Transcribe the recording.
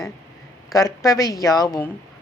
கற்பவை யாவும்.